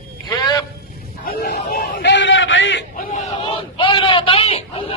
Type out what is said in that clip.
बोल मेरे भाई, बोल मेरे भाई।